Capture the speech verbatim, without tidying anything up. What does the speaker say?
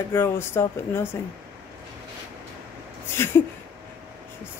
That girl will stop at nothing. She's